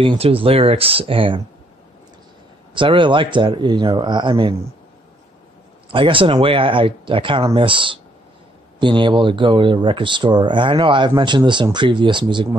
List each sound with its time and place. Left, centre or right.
0.0 s speech: centre
2.7 s speech: centre
5.9 s speech: centre